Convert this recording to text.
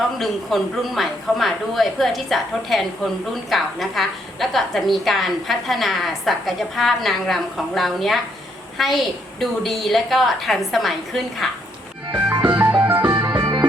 ต้องดึงคนรุ่นใหม่เข้ามาด้วย เพื่อที่จะทดแทนคนรุ่นเก่านะคะ แล้วก็จะมีการพัฒนาศักยภาพนางรำของเราเนี้ย ให้ดูดีและก็ทันสมัยขึ้นค่ะ